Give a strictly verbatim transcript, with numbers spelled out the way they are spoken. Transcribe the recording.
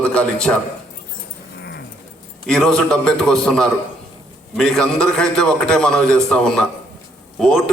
పథకాలు ఇచ్చారు. ఈరోజు డబ్బెత్తుకొస్తున్నారు. మీకు అందరికైతే ఒకటే మనవి చేస్తా ఉన్నా, ఓటు.